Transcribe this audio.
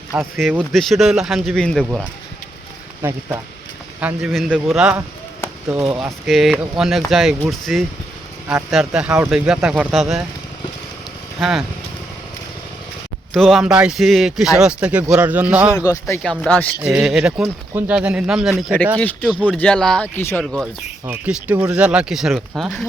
আজকে উদ্দেশ্যটা হলো হাঞ্জিবিহিন্দে ঘোরা, নাকি তা হাঞ্জিবিহিন্দে ঘোরা। তো আজকে অনেক জায়গায় ঘুরছি, আটতে আটতে হাওটাই ব্যথা করতেছে। হ্যাঁ, তো আমরা আইছি কিশোরগঞ্জ থেকে ঘোরার জন্য। কিশোরগঞ্জ থেকে আমরা আসছি। এটা কোন কোন জায়গা জানি, নাম জানি কি? এটা কৃষ্ণপুর জেলা, কিশোরগঞ্জ। ও, কৃষ্ণপুর জেলা, কিশোরগঞ্জ। হ্যাঁ।